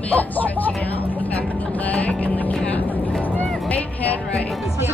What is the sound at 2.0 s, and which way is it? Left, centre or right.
Music, left.